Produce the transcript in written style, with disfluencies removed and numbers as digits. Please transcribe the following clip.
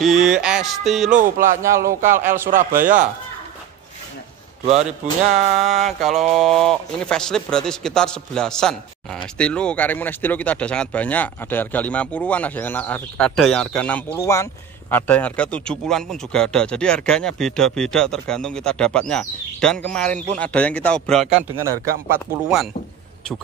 Di Estilo, platnya lokal L Surabaya. 2000-nya kalau ini facelift berarti sekitar 11-an. Nah, Estilo, Karimun Estilo kita ada sangat banyak. Ada harga 50-an, ada yang harga 60-an, ada yang harga 70-an pun juga ada. Jadi harganya beda-beda tergantung kita dapatnya. Dan kemarin pun ada yang kita obrolkan dengan harga 40-an. Juga.